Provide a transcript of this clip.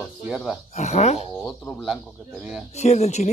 Sierra. Ajá. Otro blanco que tenía. Sí, el del chinito.